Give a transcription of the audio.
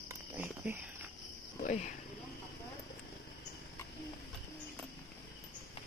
Ay, ay. Ay.